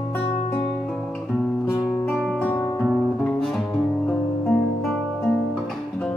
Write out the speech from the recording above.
(no speech)